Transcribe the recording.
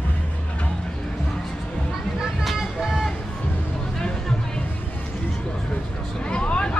Tysker og svensker.